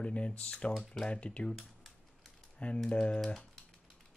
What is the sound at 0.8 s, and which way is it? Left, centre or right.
Speech, centre.